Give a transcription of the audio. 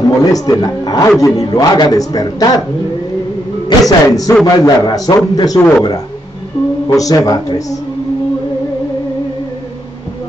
Molesten a alguien y lo haga despertar. Esa en suma es la razón de su obra. José Batres.